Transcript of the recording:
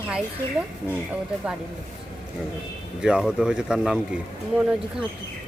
ভাই ছিল আর ওদের বাড়ির লোক ছিল। আচ্ছা। যে আহত হয়েছে তার নাম কি? মনোজ ঘাঁটি।